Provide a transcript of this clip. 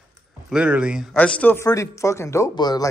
Literally. I still pretty fucking dope, but